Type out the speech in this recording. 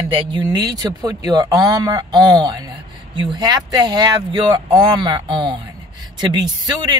That you need to put your armor on. You have to have your armor on to be suited.